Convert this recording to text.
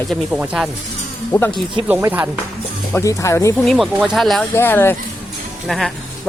จะมีโปรโมชั่น โอ้บางทีคลิปลงไม่ทัน บางทีถ่ายวันนี้พรุ่งนี้หมดโปรโมชั่นแล้วแย่เลย นะฮะ